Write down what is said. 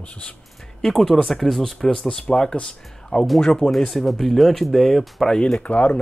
E com toda essa crise nos preços das placas, algum japonês teve a brilhante ideia, para ele, é claro, né?